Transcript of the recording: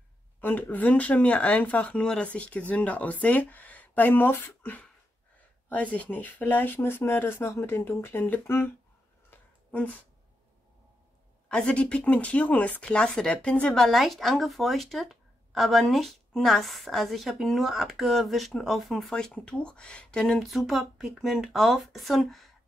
Und wünsche mir einfach nur, dass ich gesünder aussehe. Bei Moff, weiß ich nicht, vielleicht müssen wir das noch mit den dunklen Lippen uns... Also die Pigmentierung ist klasse. Der Pinsel war leicht angefeuchtet, aber nicht nass. Also ich habe ihn nur abgewischt auf dem feuchten Tuch. Der nimmt super Pigment auf. Ist so ein